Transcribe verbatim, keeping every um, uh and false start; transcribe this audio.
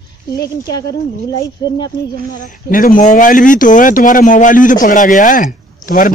लेकिन क्या करूँ, भूल आई, फिर मैं अपनी जेब में रख के। नहीं तो मोबाइल भी तो है तुम्हारा, मोबाइल भी तो पकड़ा गया है तुम्हारे।